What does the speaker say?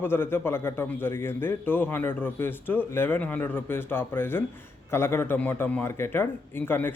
ధర అయితే పలకటం జరిగింది. ₹200 to ₹1100 top price in Kalakada tomato market. ఇంకా నెక్స్ట్.